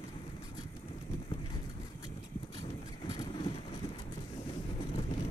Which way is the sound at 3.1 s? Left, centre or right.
Centre.